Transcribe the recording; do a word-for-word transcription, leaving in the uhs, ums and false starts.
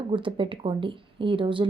గుర్తుపెట్టుకోండి. ఈ రోజు.